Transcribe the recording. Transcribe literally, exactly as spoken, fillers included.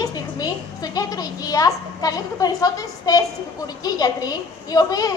Στιγμή στο κέντρο υγείας καλύπτουν περισσότερες θέσεις επικουρικοί γιατροί, οι οποίοι